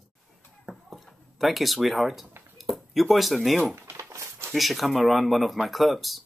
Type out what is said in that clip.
Thank you, sweetheart. You boys are new. You should come around one of my clubs.